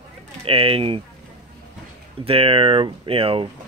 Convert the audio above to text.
And they're, you know,